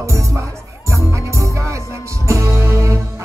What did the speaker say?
Twice, black and your girls them.